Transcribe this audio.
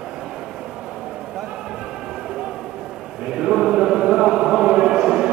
Vencedor del campeonato.